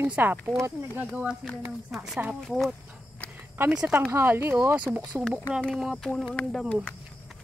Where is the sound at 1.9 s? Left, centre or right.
Centre.